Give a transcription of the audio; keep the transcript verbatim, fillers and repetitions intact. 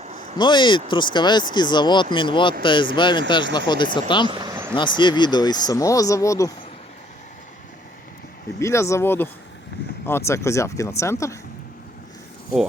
Ну і Трускавецький завод Мінвод Т С Б, він теж знаходиться там. У нас є відео із самого заводу, і біля заводу. О, це Козявкіно центр. О,